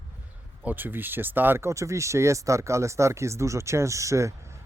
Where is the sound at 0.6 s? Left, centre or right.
Right.